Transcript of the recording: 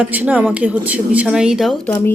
লাগছে না, আমাকে হচ্ছে বিছানাই দাও। তো আমি।